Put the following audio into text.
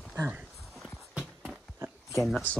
Now, again, that's